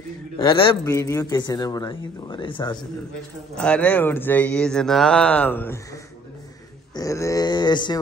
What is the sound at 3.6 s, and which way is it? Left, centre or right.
Speech, centre.